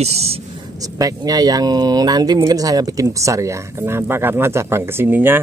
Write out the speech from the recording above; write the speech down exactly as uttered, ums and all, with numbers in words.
Speknya yang nanti mungkin saya bikin besar ya. Kenapa? Karena cabang kesininya.